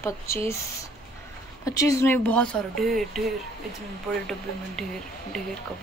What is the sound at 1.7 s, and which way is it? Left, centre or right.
A woman's voice, centre.